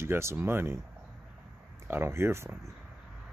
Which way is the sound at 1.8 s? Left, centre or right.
Right.